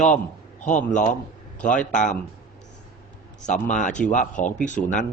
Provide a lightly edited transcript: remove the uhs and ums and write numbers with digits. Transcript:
ย่อมห้อมล้อมคล้อยตาม สัมมาอาชีวะของภิกษุนั้น